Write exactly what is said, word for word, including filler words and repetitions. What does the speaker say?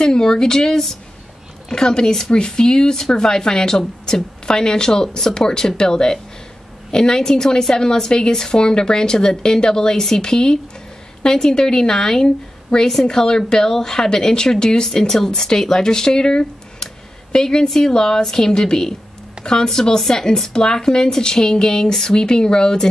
And mortgages companies refused to provide financial to financial support to build it. In nineteen twenty-seven, Las Vegas formed a branch of the N double A C P. nineteen thirty-nine, Race and Color Bill had been introduced into state legislature. Vagrancy laws came to be. Constables sentenced black men to chain gangs, sweeping roads, and